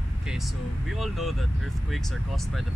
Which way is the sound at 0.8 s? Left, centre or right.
Centre.